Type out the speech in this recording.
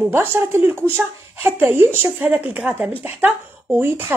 مباشرة للكوشه حتى ينشف هذاك الكغاتا من تحت ويتحمر.